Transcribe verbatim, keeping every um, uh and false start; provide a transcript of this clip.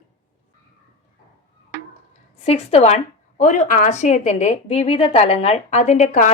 Sixth one, ഒരു ആശയത്തിന്റെ വിവിധ തലങ്ങൾ അതിന്റെ.